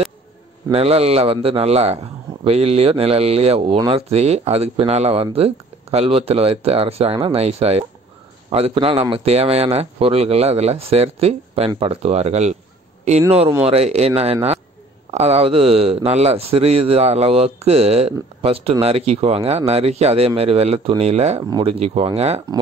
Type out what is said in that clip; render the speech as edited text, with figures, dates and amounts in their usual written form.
நிழலில் வந்து நல்லா வெயில்லையோ நிழல்லையோ உணர்த்தி அதுக்கு பின்னால் வந்து கல்வத்தில் வைத்து அரைச்சாங்கன்னா நைஸாயிரும். அதுக்கு பின்னால் நமக்கு தேவையான பொருள்களை அதில் சேர்த்து பயன்படுத்துவார்கள். இன்னொரு முறை என்னன்னா, அதாவது நல்லா சிறிது அளவுக்கு ஃபஸ்ட்டு நறுக்கிக்குவாங்க. நறுக்கி அதேமாதிரி வெள்ளை துணியில் முடிஞ்சிக்குவாங்க.